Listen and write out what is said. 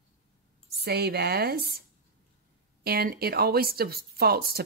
Save As, and it always defaults to